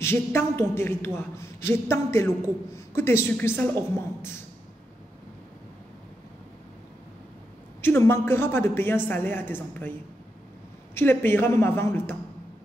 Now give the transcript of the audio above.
J'étends ton territoire, j'étends tes locaux, que tes succursales augmentent. Tu ne manqueras pas de payer un salaire à tes employés. Tu les payeras même avant le temps.